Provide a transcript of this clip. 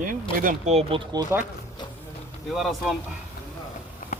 Ми йдемо по ободку, так? І зараз вам.